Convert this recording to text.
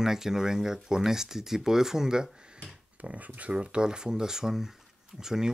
Que no venga con este tipo de funda. Podemos observar, todas las fundas son iguales.